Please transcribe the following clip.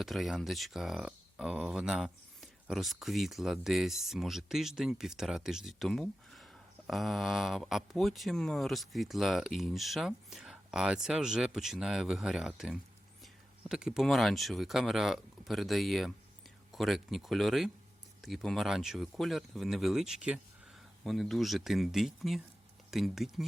Трояндочка, вона розквітла десь, може, тиждень, півтора тиждень тому, а потім розквітла інша, а ця вже починає вигоряти. Отакий помаранчевий. Камера передає коректні кольори. Такий помаранчевий колір, невеличкі. Вони дуже тендитні. Тендитні.